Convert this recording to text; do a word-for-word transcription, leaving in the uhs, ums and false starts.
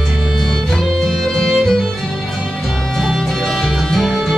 (no speech)